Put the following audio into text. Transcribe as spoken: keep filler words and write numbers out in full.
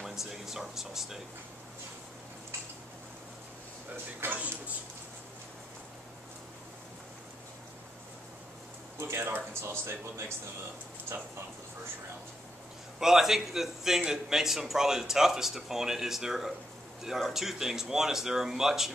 Wednesday against Arkansas State. Any questions? Look at Arkansas State. What makes them a tough opponent for the first round? Well, I think the thing that makes them probably the toughest opponent is there, there are two things. One is they're a much